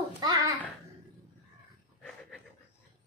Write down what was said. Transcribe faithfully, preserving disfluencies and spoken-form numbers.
Ah.